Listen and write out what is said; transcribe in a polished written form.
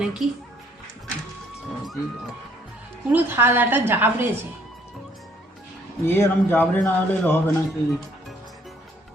নাকি? পুরো থালাটা জাবড়েছে। এরম জাবড়ে না হলে হবে নাকি?